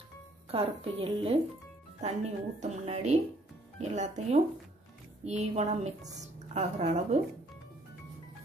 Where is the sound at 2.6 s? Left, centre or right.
Right.